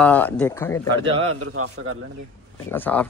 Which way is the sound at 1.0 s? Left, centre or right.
Centre.